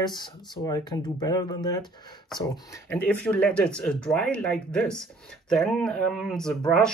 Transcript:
So I can do better than that. So, and if you let it dry like this, then the brush